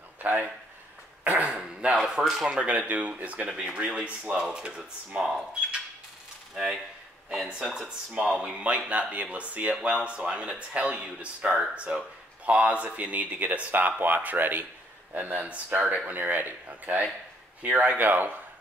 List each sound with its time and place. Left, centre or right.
0.2 s a sound: right
1.2 s speech: right
1.5 s speech: centre
2.6 s speech: right
7.2 s speech: centre
9.8 s speech: centre; by 18.3 s right